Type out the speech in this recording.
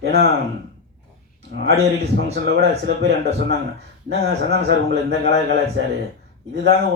ஏன்னா audio release ஃபங்க்ஷனில் கூட சில பேர் என்கிட்ட சொன்னாங்க, என்னங்க சந்தானம் சார் உங்களை இந்த கலாய்ச்சார், இதுதாங்க.